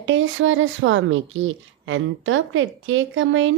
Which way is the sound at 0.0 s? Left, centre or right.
Right.